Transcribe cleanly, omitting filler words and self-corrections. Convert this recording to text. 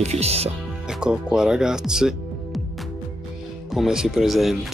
Fissa. Eccolo qua ragazzi, come si presenta.